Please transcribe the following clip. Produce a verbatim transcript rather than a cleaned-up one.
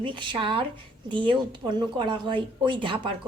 সার দিয়ে উৎপন্ন করা হয় ওই ধাপার।